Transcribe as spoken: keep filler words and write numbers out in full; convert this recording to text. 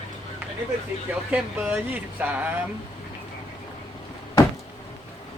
อันนี้เป็นสีเขียวเข้มเบอร์ ยี่สิบสาม